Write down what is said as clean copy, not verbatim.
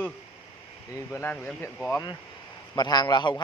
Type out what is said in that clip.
Thì vườn lan của em Thiện có mặt hàng là hồng.